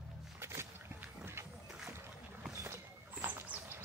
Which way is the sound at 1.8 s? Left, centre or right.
Right.